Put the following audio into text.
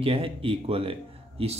क्या है, इक्वल है। इस।